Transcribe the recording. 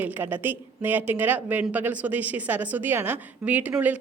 കണ്ടെത്തി. നെയ്യാറ്റിൻകര വെൺപകൽ സ്വദേശി സരസ്വതിയാണ് വീട്ടിനുള്ളിൽ.